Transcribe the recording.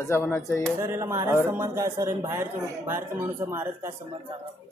सजा होना चाहिए. सर, याला महाराज संबंध काय सर? आणि बाहेरचा माणूस महाराज काय संबंध सांगा.